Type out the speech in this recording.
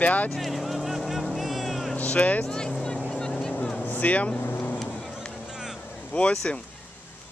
5, 6, 7, 8.